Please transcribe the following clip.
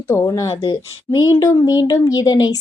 தோணாது. மீண்டும் மீண்டும் இதனை.